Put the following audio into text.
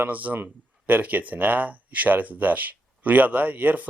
Paranızın bereketine işaret eder. Rüyada yer